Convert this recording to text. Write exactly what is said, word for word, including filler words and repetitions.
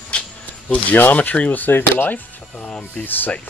A little geometry will save your life. Um, be safe.